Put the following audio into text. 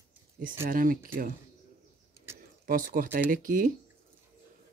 Esse arame aqui, ó. Posso cortar ele aqui.